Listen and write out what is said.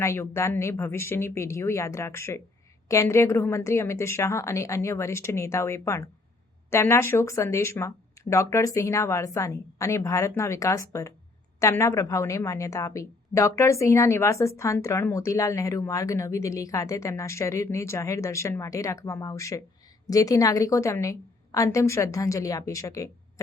યોગદાનને ભવિષ્યની પેઢીઓ યાદ રાખશે. કેન્દ્રીય ગૃહમંત્રી અમિત શાહ અને અન્ય વરિષ્ઠ નેતાઓએ પણ તેમના શોક સંદેશમાં ડોક્ટર સિંહના વારસાને અને ભારતના વિકાસ પર તેમના પ્રભાવને માન્યતા આપી. ડોક્ટર સિંહના નિવાસસ્થાન 3, મોતીલાલ નહેરુ માર્ગ, નવી દિલ્હી ખાતે તેમના શરીરને જાહેર દર્શન માટે રાખવામાં આવશે, જેથી નાગરિકો તેમને અંતિમ શ્રદ્ધાંજલિ આપી શકે.